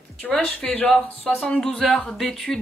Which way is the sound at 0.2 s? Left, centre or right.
Centre.